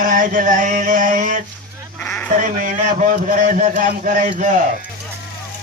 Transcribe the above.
राहिले आहेत तरी मेंढ्या पोच करायचं काम करायचं.